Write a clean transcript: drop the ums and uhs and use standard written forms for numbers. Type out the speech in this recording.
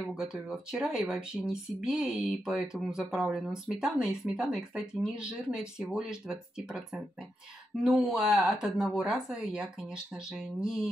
Его готовила вчера и вообще не себе, и поэтому заправлен он сметаной. И сметаной, кстати, не жирной, всего лишь 20-процентной. Ну, а от одного раза я, конечно же, не